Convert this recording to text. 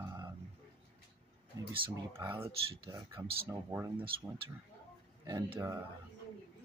Maybe some of you pilots should come snowboarding this winter. And